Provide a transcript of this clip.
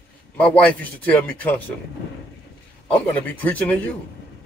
My wife used to tell me constantly, I'm going to be preaching to you.